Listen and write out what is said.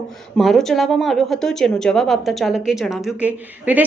મારો ચલાવવામાં આવ્યો હતો, જેનો જવાબ આપતા ચાલકે જણાવ્યું કે વિદેશ.